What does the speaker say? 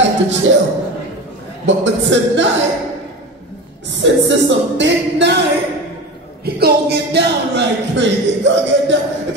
To chill. But tonight, since it's a big night, he gonna get down right quick. He gonna get down. If